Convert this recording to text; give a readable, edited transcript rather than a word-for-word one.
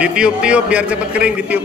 Ditiup-tiup biar cepat kering, ditiup.